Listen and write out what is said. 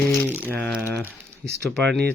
Stopper নিয়ে।